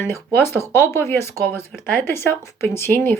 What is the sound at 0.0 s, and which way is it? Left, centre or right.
Speech, left.